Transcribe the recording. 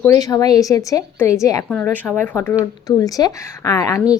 করে সবাই এসেছে। তো এই যে এখন ওরা সবাই ফটো তুলছে, আর আমি।